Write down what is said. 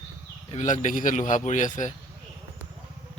এইবিলাক দেখিছে, লোহা পৰি আছে।